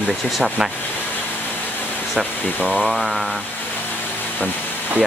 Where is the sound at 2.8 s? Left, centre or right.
Centre.